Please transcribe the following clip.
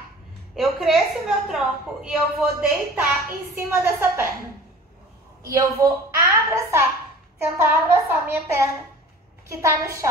Eu cresço meu tronco e eu vou deitar em cima dessa perna. E eu vou abraçar, tentar abraçar minha perna que tá no chão.